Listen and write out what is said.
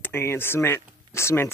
And cement.